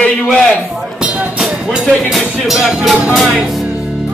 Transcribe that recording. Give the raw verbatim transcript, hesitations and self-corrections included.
Where you at? We're taking this shit back to the Pines.